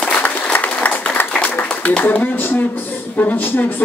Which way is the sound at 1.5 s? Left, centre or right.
Left.